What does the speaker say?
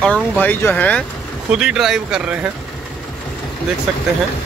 अरुण भाई जो हैं खुद ही ड्राइव कर रहे हैं, देख सकते हैं।